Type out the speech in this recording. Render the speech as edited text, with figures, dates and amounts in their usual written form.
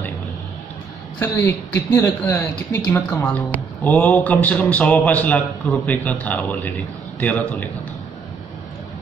नहीं हुआ। सर, ये कितनी कीमत का माल हो? वो कम से कम 5.25 लाख रुपए का था, वो लेडी 13 तोले का था।